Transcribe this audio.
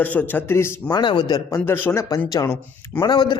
1536, Manavadar 1595. Manavadar.